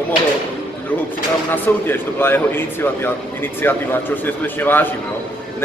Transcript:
Pomohl tu druhou přípravu na soutěž, to byla jeho iniciativa, čeho si neskutečně vážím. Jo.